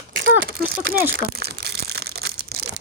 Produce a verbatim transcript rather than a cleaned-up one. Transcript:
Так, просто книжка.